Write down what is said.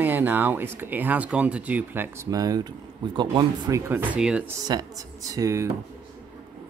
Here now, it has gone to duplex mode. We've got one frequency that's set to